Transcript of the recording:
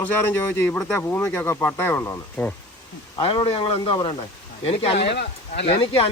ഫോറസ്റ്റുകാരൻ ചോദിച്ചു ഇവിടുത്തെ ഭൂമിക്കൊക്കെ പട്ടയമുണ്ടോന്ന്. അയാളോട് ഞങ്ങൾ എന്താ പറയണ്ടേ? എനിക്ക്.